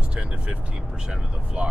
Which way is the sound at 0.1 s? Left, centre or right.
Right.